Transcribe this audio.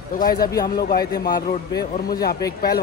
तो गाइस अभी हम लोग आए थे माल रोड पे और मुझे यहाँ पे एक पहलवान।